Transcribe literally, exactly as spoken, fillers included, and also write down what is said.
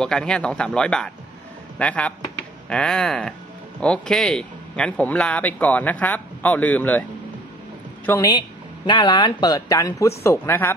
กันแค่ สองสามร้อย บาท นะครับอ่าโอเคงั้นผมลาไปก่อนนะครับอ้อลืมเลย ช่วงนี้หน้าร้านเปิดจันทร์พุธศุกร์นะครับ